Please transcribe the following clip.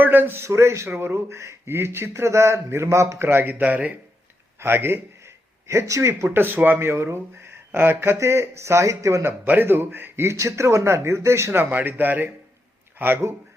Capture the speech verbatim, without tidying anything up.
Golden Suresh ರವರು ಈ ಚಿತ್ರದ ನಿರ್ಮಾಪಕರಾಗಿದ್ದಾರೆ. ಹಾಗೆ ಎಚ್ ವಿ ಪುಟ್ಟಸ್ವಾಮಿ ಅವರು ಆ, ಕತೆ ಸಾಹಿತ್ಯವನ್ನು ಬರೆದು ಈ ಚಿತ್ರವನ್ನು ನಿರ್ದೇಶನ ಮಾಡಿದ್ದಾರೆ. ಹಾಗೂ.